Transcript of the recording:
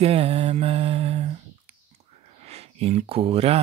Insieme.